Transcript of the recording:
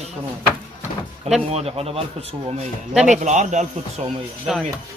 كلام واضح. وده ب 1700. الورق بالعرض 1900. ده متر.